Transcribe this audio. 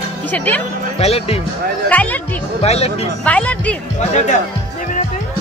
কিসের ডিম? বাইলের ডিম। কাইলের ডিম। বাইলের ডিম। বাইলের ডিম।